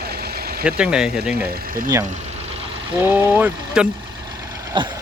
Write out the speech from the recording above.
เฮ็ดจังไดเฮ็ดจังไดเฮ็ดอิหยัง โอ้ยจน